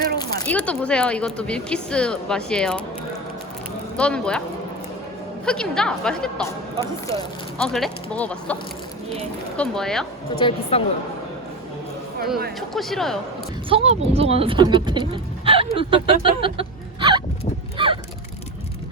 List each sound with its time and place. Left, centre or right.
0.3 s speech: centre
3.9 s speech: centre
5.5 s speech: centre
9.6 s speech: centre
10.3 s a woman's voice: centre
12.5 s speech: centre
13.7 s speech: right